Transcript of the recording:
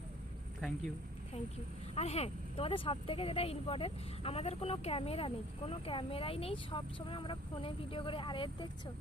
Thank you. Thank you. আর হ্যাঁ, তোমাদের সব থেকে যেটা ইম্পর্টেন্ট, আমাদের কোনো ক্যামেরা নেই, কোনো ক্যামেরাই নেই, সব সময় আমরা ফোনে ভিডিও করে। আর এর দেখছো।